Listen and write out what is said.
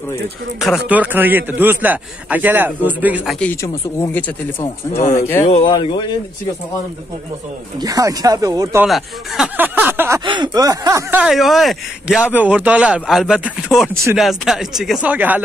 44 47. Do'stlar, akalar, o'zbek aka hech bo'lmasa 10 gacha telefon qilsin, jon aka. Yo'q, haligi endi ichiga solganim telefon qilmasa bo'ldi. Gap yo'q, o'rtoqlar. Voy, gap yo'q, o'rtoqlar, albatta to'g'ri tushunasizlar, ichiga solgan.